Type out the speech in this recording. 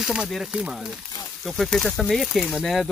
Muita madeira queimada. Então foi feita essa meia queima, né?